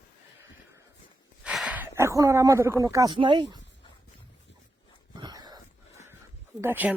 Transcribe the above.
এখন আর আমাদের কোনো কাজ নাই। দেখেন।